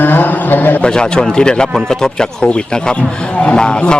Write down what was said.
ประชาชนที่ได้รับผลกระทบจากโควิดนะครับ มาเข้า